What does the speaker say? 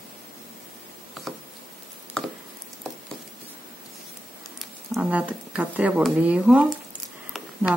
Ανακατεύω λίγο να